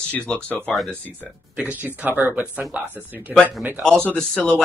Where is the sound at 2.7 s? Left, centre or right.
Right.